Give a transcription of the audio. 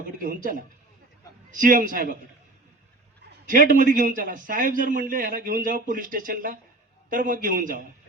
घेऊन चला, सीएम साहेबाकडे थेटमध्ये घेऊन चला. साहेब जर म्हणले ह्याला घेऊन जाऊ पोलीस स्टेशनला, तर मग घेऊन जावा.